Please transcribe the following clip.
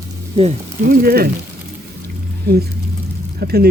예, 이건 이제 여기 다 폈네.